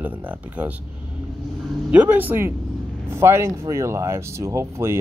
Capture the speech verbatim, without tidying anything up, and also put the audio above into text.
Than that, because you're basically fighting for your lives to hopefully.